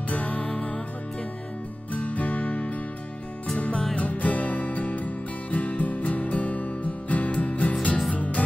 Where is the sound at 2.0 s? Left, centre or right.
Left.